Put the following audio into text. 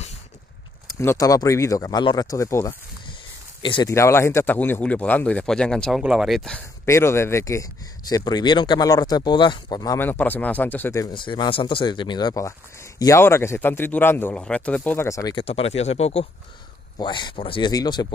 no estaba prohibido quemar los restos de poda, se tiraba la gente hasta junio y julio podando y después ya enganchaban con la vareta. Pero desde que se prohibieron quemar los restos de poda, pues más o menos para Semana Santa se terminó de podar. Y ahora que se están triturando los restos de poda, que sabéis que esto apareció hace poco, pues por así decirlo, se